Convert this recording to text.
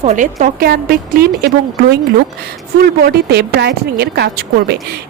ফলে ত্বকে আনবে ক্লিন এবং গ্লোয়িং লুক, ফুল বডিতে ব্রাইটেনিং এর কাজ করবে।